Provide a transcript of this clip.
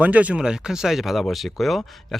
먼저 주문하신 큰 사이즈 받아볼 수 있고요. 약